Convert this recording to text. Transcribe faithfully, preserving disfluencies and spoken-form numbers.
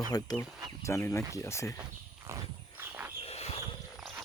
হয়তো জানি না কি আছে।